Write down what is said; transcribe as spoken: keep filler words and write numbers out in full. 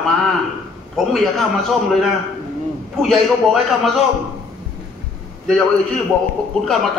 มา ผมไม่อยากเข้ามาซ่อมเลยนะ ผู้ใหญ่ก็บอกให้เข้ามาซ่อม อย่าอย่าเอ่ยชื่อบอกคุณเข้ามา